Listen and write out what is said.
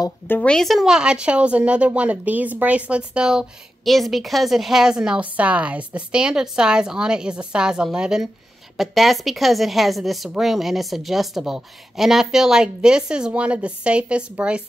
The reason why I chose another one of these bracelets, though, is because it has no size. The standard size on it is a size 11, but that's because it has this room and it's adjustable. And I feel like this is one of the safest bracelets.